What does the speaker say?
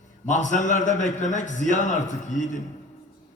Mahzenlerde beklemek ziyan artık yiğidim.